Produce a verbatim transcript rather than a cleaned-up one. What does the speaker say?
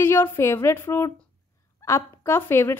Is your favourite fruit? आपका favourite.